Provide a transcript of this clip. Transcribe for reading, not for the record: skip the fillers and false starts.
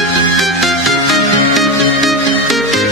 (no speech)